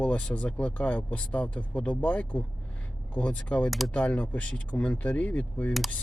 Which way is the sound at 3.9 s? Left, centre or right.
Left.